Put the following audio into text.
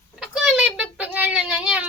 Ako ay may pagpangalan na niya.